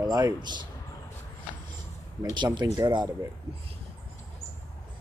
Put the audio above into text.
Lives. Make something good out of it.